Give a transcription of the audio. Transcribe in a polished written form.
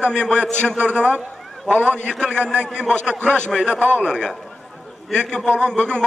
Men boya tushuntirdim ham, polvon yiqilgandan keyin boshqa kurashmaydi tovoqlarga. Erkin polvon bugun.